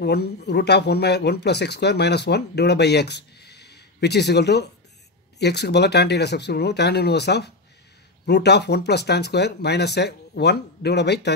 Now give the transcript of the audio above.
1 root of 1 plus x square minus 1 divide by x, which is equal to எக்ஸுக்கு பதிலாக tan theta substitute பண்ணுவோம். Tan inverse of root of 1 plus tan square minus 1 divide by tan.